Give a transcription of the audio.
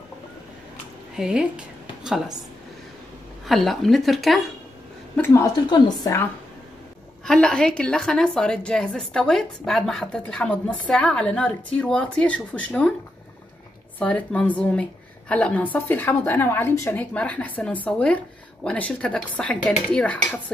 هيك خلص. هلا بنتركها مثل ما قلت لكم نص ساعة. هلا هيك اللخنة صارت جاهزة، استوت بعد ما حطيت الحمض نص ساعة على نار كتير واطية. شوفوا شلون صارت منظومة. هلا بدنا نصفي الحمض أنا وعلي، مشان هيك ما رح نحسن نصور، وأنا شلت هداك الصحن كان تقيل، رح أحط.